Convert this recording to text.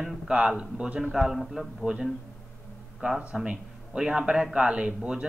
काल, भोजन काल मतलब भोजन का समय। और यहाँ पर है काले, भोजन।